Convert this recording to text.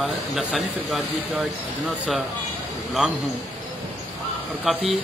लासानी सरकार जी का एक अदना सा गुलाम हूँ और काफ़ी।